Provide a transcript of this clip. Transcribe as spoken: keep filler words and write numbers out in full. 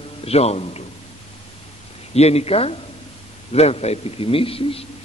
ζώων του. Γενικά δεν θα επιθυμήσεις.